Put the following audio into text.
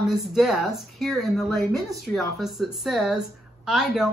On this desk here in the lay ministry office that says, I don't